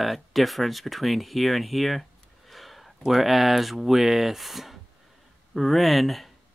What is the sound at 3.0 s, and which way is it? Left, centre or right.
Speech, centre.